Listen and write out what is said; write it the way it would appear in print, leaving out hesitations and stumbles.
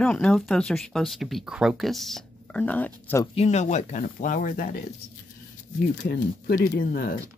Don't know if those are supposed to be crocus or not. So if you know what kind of flower that is, you can put it in the